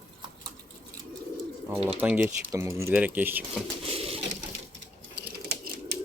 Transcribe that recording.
Allah'tan geç çıktım bugün. Bilerek geç çıktım.